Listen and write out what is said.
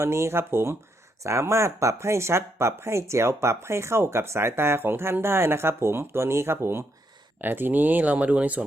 นี้ครับผมสามารถปรับให้ชัด ปรับให้แจ๋วปรับให้เข้ากับสายตาของท่านได้นะครับผมตัวนี้ครับผม ทีนี้เรามาดูในส่วน